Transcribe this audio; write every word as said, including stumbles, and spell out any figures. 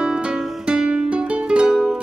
(no speech)